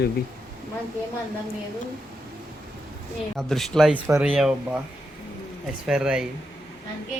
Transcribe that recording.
చూపి. మాకేం అందం లేదు. ఆ దృష్టిలో ఐశ్వర్య అబ్బా, ఐశ్వర్య. అందుకే.